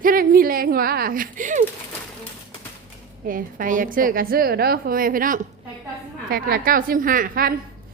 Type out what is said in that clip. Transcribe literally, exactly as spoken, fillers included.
ก็ได้มีแรงว่ะ เอ้ไปอยากซื้อก็ซื้อเด้อพ่อแม่พี่น้อง แพ็คละเก้าสิบห้าพัน.